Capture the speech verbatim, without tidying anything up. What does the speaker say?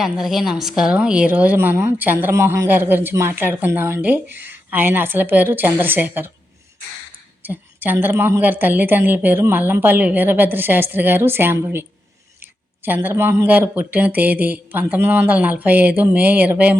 అందరికీ నమస్కారం. ఈరోజు మనం చంద్రమోహన్ గారి గురించి మాట్లాడుకుందామండి. ఆయన అసలు పేరు చంద్రశేఖర్. చంద్రమోహన్ గారి తల్లిదండ్రుల పేరు మల్లంపల్లి వీరభద్ర శాస్త్రి గారు, శాంభవి. చంద్రమోహన్ గారు పుట్టిన తేదీ పంతొమ్మిది వందల నలభై ఐదు మే ఇరవై.